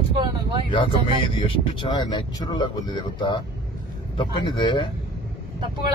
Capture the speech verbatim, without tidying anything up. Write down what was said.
ಯಾಕಮ್ಮಿ ಇದು ಎಷ್ಟು ಚೆನ್ನಾಗಿ ನ್ಯಾಚುರಲ್ ಆಗಿ ಬಂದಿದೆ ಗೊತ್ತಾ? ತಪ್ಪೇನಿದೆ? ತಪ್ಪುಗಳ.